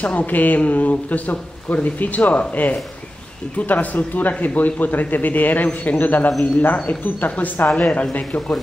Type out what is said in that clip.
Diciamo che questo cornificio è tutta la struttura che voi potrete vedere uscendo dalla villa, e tutta quest'ala era il vecchio